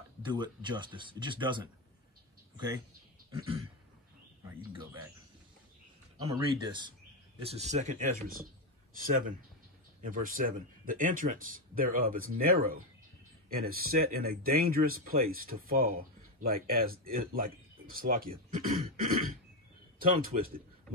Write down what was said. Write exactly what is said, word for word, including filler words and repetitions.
Do it justice. It just doesn't. Okay? All right, you can go back. I'm gonna read this. This is Second Ezra seven and verse seven. The entrance thereof is narrow and is set in a dangerous place to fall, like as it, like Slovakia, tongue twisted.